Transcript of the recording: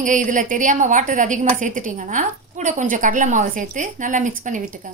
நீங்கள் இதில் தெரியாமல் வாட்டர் அதிகமாக சேர்த்துட்டிங்கன்னா கூட கொஞ்சம் கடலை மாவை சேர்த்து நல்லா மிக்ஸ் பண்ணி விட்டுக்கோங்க.